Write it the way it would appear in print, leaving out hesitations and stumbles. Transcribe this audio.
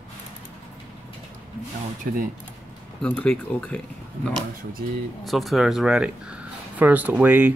然后确定。 Then click OK. Now 手机 software is ready. First, we